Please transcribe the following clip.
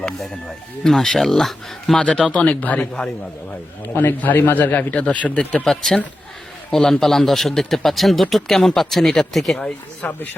দেখেন ভাই। মাশাআল্লাহ, মাজাটাও তো অনেক ভারী। ভারী মাজা ভাই, অনেক ভারী মাজার গাভীটা দর্শক দেখতে পাচ্ছেন। ওলান পালান দর্শক দেখতে পাচ্ছেন। দুধ কেমন পাচ্ছেন এটার থেকে? ভাই 26।